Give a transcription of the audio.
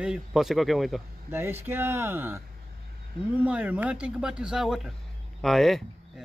Pode ser qualquer um então. Daí isso que uma irmã tem que batizar a outra. Ah, é? É.